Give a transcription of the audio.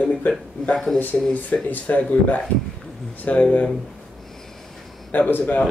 And we put him back on this and his fur grew back. So that was about.